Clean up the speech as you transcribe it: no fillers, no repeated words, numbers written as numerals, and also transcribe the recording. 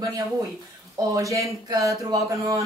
Venir avui, o gent que trobeu que no.